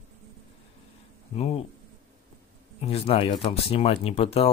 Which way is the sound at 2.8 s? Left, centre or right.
Left.